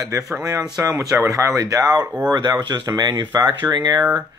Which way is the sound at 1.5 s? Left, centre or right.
Right.